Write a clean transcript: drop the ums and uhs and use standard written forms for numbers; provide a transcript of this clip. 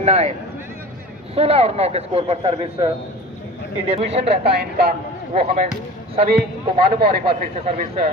9, 16 और 9 के स्कोर पर service Indian mission रहता है इनका, वो हमें सभी को मालूम है। और एक बार फिर से सर्विस।